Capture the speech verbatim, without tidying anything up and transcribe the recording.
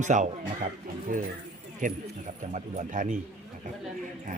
เสานะครับอำเภอเพ็ญนะครับจังหวัดอุดรธานีนะครับอ่า